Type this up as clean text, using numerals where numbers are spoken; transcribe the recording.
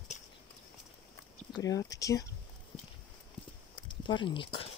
Грядки. Парник.